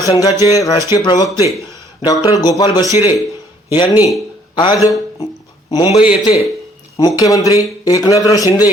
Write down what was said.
संघाचे राष्ट्रीय प्रवक्ते डॉक्टर गोपाल बच्छिरे यांनी आज मुंबई येथे मुख्यमंत्री एकनाथराव शिंदे.